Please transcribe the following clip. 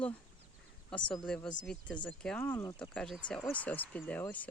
Особливо звідти з океану, то кажеться, ось-ось піде, ось.